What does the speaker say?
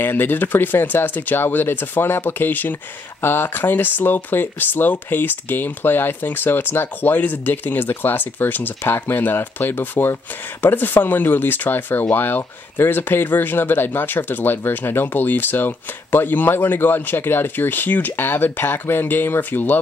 And they did a pretty fantastic job with it. It's a fun application, kind of slow-paced gameplay, I think so. It's not quite as addicting as the classic versions of Pac-Man that I've played before, but it's a fun one to at least try for a while. There is a paid version of it. I'm not sure if there's a light version. I don't believe so. But you might want to go out and check it out if you're a huge avid Pac-Man gamer, if you love